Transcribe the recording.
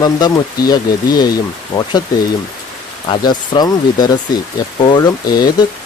ആനന്ദമുറ്റിയ ഗതിയെയും മോക്ഷത്തെയും അജസ്രം വിതരസി എപ്പോഴും ഏത്